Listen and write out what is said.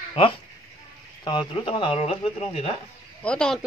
Hah? Tanggal 3, tanggal 12 berarti 3 dina. Oh, tanggal.